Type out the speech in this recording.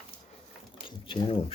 Kepçeye ne olmuş?